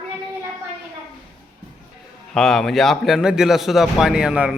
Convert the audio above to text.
आपल्या नदीला पाणी येणार. हा, म्हणजे आपल्या नदीला सुद्धा पाणी येणार.